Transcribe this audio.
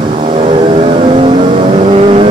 (no speech)